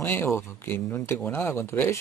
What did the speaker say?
Nuevos, que no tengo nada contra ellos.